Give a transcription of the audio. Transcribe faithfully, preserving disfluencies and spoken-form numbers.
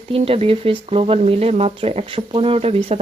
তিনটা VFS global মিলে মাত্র একশো পনেরোটা ভিসা।